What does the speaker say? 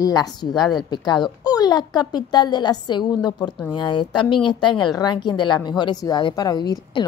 La ciudad del pecado o la capital de las segunda oportunidades también está en el ranking de las mejores ciudades para vivir en